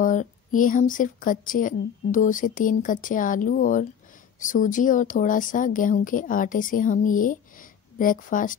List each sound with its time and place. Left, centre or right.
0.0 s speech: left